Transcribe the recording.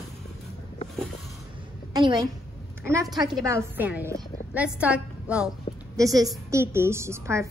Anyway, enough talking about family. Let's talk, well, this is Titi. She's part